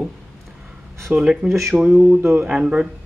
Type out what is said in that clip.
So let me just show you the Android.